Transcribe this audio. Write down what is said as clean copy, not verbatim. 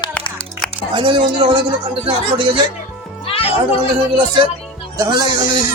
Finally বন্ধুরা, অনেকগুলো contestant upload হয়ে গেছে, আর একটা কন্টেস্টেন্ট চলে আসছে। দেখা যাক এখানে।